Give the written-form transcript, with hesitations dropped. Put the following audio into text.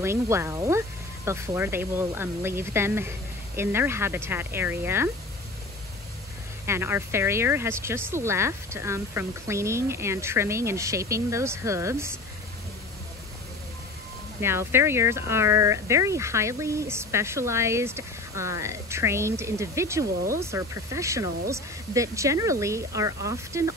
Doing well before they will leave them in their habitat area. And our farrier has just left from cleaning and trimming and shaping those hooves. Now, farriers are very highly specialized, trained individuals or professionals that generally are often